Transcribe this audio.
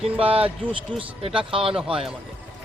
কিংবা জুস টুস এটা খাওয়ানো হয় আমাদের।